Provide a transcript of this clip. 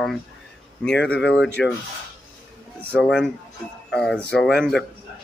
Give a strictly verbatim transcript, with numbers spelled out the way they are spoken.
Near the village of Zelen, uh, Zelenda.